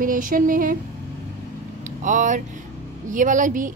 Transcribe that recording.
Combination में है। और ये वाला भी।